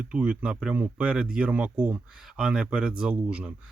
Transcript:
Звітують напряму перед Єрмаком, а не перед Залужним.